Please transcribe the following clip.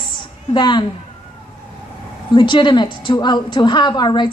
Than legitimate to have our rights.